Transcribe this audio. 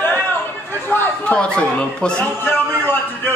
Thought so, you little pussy. Don't tell me what to do.